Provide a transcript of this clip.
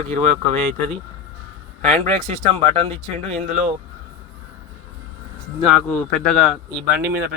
21,000 అవుతుంది. Hand brake system button ఇచ్చిండు. ఇందులో నాకు పెద్దగా ఈ బండి మీద.